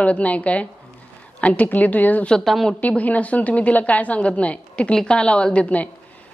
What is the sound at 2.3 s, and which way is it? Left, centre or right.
Speech, centre.